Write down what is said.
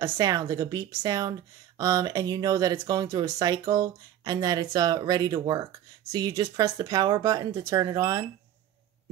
sound, like a beep sound, and you know that it's going through a cycle and that it's ready to work. So you just press the power button to turn it on.